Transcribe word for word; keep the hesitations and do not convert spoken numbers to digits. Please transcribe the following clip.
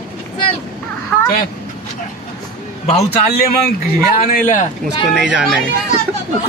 चल. चल. भाऊ चालले मग हे आणायला. उसको नहीं जाना है.